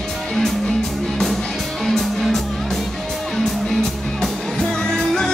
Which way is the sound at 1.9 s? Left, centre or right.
Centre.